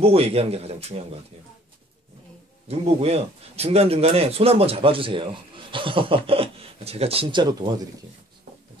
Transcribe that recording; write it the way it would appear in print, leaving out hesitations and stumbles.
보고 얘기하는 게 가장 중요한 것 같아요. 눈 보고요. 중간중간에 손 한번 잡아주세요. 제가 진짜로 도와드릴게요.